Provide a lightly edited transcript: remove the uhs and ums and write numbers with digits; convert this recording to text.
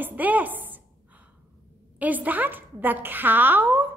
Is this? Is that the cow?